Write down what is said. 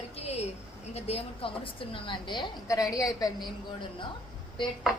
ఇంకా దేవుడు కమరుస్తున్నామండి. ఇంకా రెడీ అయిపోయాను నేను కూడా. పేట.